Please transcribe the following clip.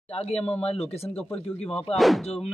आगे हम हमारे लोकेशन के ऊपर, क्योंकि वहाँ पर आप जो।